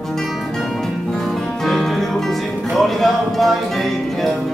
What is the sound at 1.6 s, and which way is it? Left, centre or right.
Music, centre.